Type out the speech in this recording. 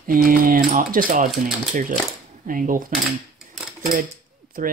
And just odds and ends. Here's a angle thing, thread.